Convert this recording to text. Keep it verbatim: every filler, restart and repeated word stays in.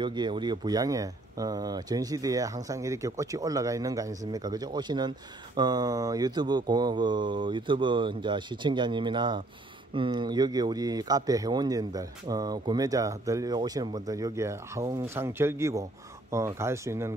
여기에 우리 부양에 어, 전시대에 항상 이렇게 꽃이 올라가 있는 거 아니습니까? 그죠? 오시는 어, 유튜브 고, 그 유튜브 이제 시청자님이나 음, 여기 우리 카페 회원님들, 어, 구매자들 오시는 분들 여기에 항상 즐기고 어, 갈 수 있는.